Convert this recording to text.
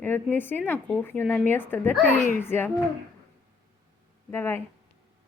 І отнеси на кухню, на место, де ти її взяв. Давай.